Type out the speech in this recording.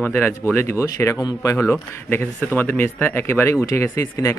তোমাদের আজ বলে দিব। সেরকম উপায় হলো, দেখা যাচ্ছে তোমাদের মেস্তা একেবারে উঠে গেছে, স্কিন।